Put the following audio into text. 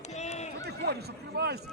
Что ты ходишь, открывайся.